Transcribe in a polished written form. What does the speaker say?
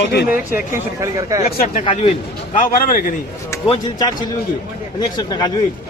181 खाली कर काय? 61 ने खाली होईल. गाव बरोबर आहे की नाही? 200 400 लिहून घे, पण 61 ने खाली होईल.